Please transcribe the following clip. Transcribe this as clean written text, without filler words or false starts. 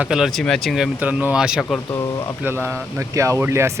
कलरची मॅचिंग आहे मित्रांनो. आशा करतो आपल्याला नक्की आवडली असेल.